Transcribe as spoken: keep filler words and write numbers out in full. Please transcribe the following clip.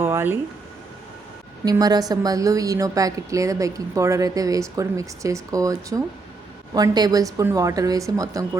నిమ్మరసం బదులు Eno packet లేదా బేకింగ్ పౌడర్ అయితే వేసుకొని మిక్స్ చేసుకోవచ్చు. One table spoon water వేసి మొత్తం కూడా.